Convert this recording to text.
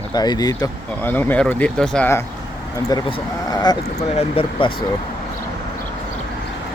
Na tayo dito. O, anong meron dito sa underpass? Ah, ito pala yung underpass, oh.